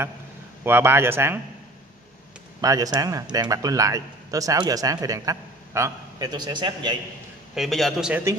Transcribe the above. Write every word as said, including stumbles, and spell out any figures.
Và ba giờ sáng, ba giờ sáng nè, đèn bật lên lại, tới sáu giờ sáng thì đèn tắt. Đó, thì tôi sẽ set vậy. Thì bây giờ tôi sẽ tiến.